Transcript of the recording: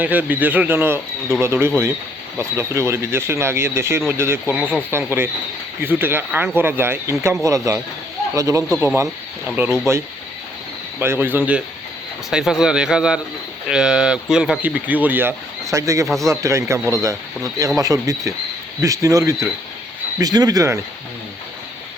অনেকে বিদেশের জন্য দৌড়াদৌড়ি করি বা ছুটাছুটি করি, বিদেশে না গিয়ে দেশের মধ্যে যে কর্মসংস্থান করে কিছু টাকা আর্ন করা যায়, ইনকাম করা যায়, এটা জ্বলন্ত প্রমাণ। আমরা রৌবাই ভাই কইছেন যে 4-5 হাজার, 1000 কুয়েল পাখি বিক্রি করিয়া 4 থেকে 5 হাজার টাকা ইনকাম করা যায়, অর্থাৎ এক মাসের ভিতরে, 20 দিনের ভিতরে, 20 দিনের ভিতরে নানি।